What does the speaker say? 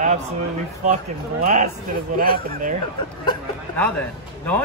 Absolutely fucking blasted is what happened there. Now then, no.